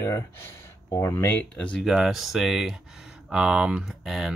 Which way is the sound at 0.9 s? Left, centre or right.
Left.